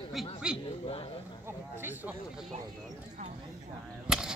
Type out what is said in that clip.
Qui, qui.